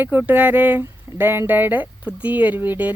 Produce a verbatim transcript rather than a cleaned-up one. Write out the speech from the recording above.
കൂട്ടുകാരെ, day and ഡേയുടെ പുതിയൊരു വീഡിയോയിലേക്ക്.